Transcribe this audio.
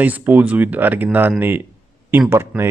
Использует оригинальные импортные.